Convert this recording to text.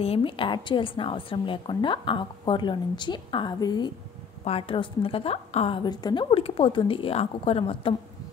ఏమీ యాడ్ చేయాల్సిన అవసరం లేకుండా ఆకుకూరలో నుంచి ఆవిరి వాటర్ వస్తుంది కదా, ఆ ఆవిరితోనే ఉడికిపోతుంది ఈ ఆకుకూర మొత్తం.